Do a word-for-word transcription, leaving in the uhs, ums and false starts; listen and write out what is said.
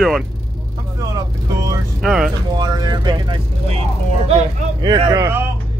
Doing? I'm filling up the coolers. All right. Some water there, okay. Make it nice and clean for them. Okay. Here it goes.